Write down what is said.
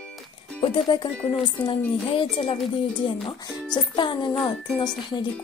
ودابا كنكونوا وصلنا لنهاية ديال la vidéo ديالنا. J'espère اننا كنا شرحنا لكم.